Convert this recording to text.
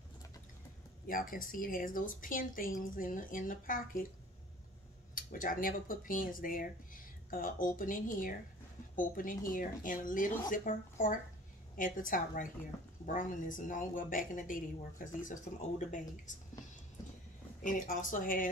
Y'all can see it has those pin things in the pocket, which I never put pins there. Open in here, open in here, and a little zipper part at the top right here. Browning is known, well, back in the day they were, because these are some older bags. And it also has